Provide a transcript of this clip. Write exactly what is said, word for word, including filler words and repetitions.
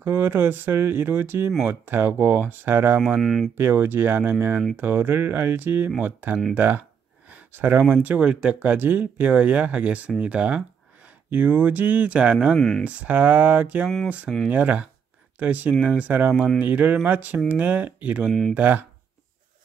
그릇을 이루지 못하고 사람은 배우지 않으면 도를 알지 못한다. 사람은 죽을 때까지 배워야 하겠습니다. 유지자는 사경성녀라. 뜻 있는 사람은 이를 마침내 이룬다.